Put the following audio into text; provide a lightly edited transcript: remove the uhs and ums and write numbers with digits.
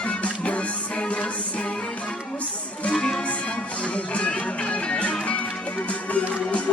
노세 노세 웃으며 삽시다.